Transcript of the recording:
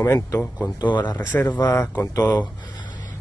Momento, con todas las reservas, con todo.